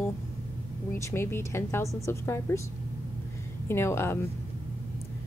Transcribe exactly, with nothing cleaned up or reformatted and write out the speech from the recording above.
Reach maybe ten thousand subscribers. You know, um,